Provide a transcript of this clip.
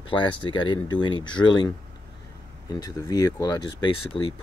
Plastic. I didn't do any drilling into the vehicle. I just basically